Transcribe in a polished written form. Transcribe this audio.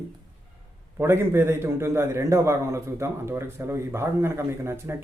పొడిగింపు ఏదైతే ఉంటుందో అది రెండవ భాగంలో చూద్దాం. అంతవరకు సెలవు. ఈ భాగం కనుక మీకు నచ్చినట్లు.